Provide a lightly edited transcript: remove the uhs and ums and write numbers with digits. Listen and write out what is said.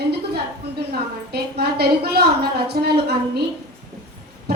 ఎందుకు జరుపుకుంటున్నామంటే మన తెలుగులో ఉన్న రచనలు అన్నీ.